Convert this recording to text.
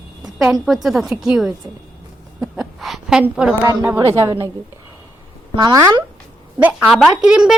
Pant পরছো তাতে কি হয়েছে? প্যান্ট পরো, প্যান্ট না পরে যাবে নাকি? মামাম আবার ক্রিম।